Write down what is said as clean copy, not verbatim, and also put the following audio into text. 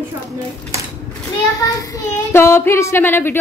तो फिर इसलिए मैंने वीडियो।